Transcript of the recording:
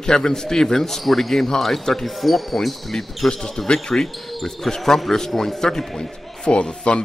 Kevin Stevens scored a game-high 34 points to lead the Twisters to victory, with Chris Crumpler scoring 30 points for the Thunder.